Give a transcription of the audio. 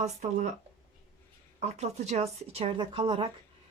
Hastalığı atlatacağız içeride kalarak.